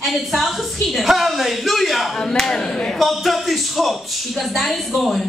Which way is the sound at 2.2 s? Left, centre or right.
Centre.